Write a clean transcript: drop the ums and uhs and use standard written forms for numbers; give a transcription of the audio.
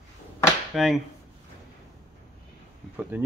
Bang. And put the